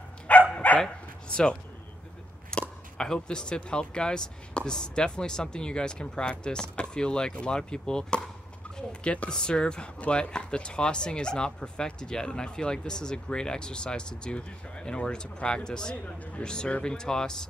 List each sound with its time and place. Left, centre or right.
0.3 s dog: left
0.7 s bow-wow: centre
2.5 s a sound: centre
3.0 s speech: centre